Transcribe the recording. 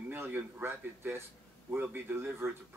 Million rapid tests will be delivered to.